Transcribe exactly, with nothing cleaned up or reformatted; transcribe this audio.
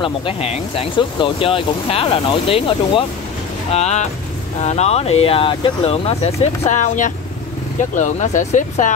Là một cái hãng sản xuất đồ chơi cũng khá là nổi tiếng ở Trung Quốc. À, à, nó thì à, chất lượng nó sẽ xếp sau nha, chất lượng nó sẽ xếp sau.